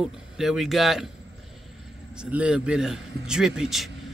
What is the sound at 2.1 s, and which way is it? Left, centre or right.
A man's voice, centre.